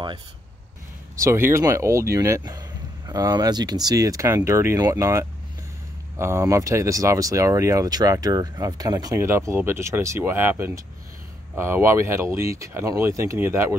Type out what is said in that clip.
Life. So here's my old unit. As you can see, it's kind of dirty and whatnot. I've taken this is obviously already out of the tractor. I've kind of cleaned it up a little bit to try to see what happened, why we had a leak. I don't really think any of that was